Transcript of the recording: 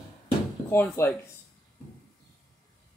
Cornflakes.